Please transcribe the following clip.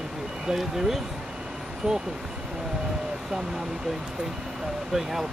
There is talk of some money being spent, being allocated.